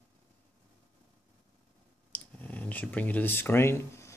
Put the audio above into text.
And it should bring you to this screen.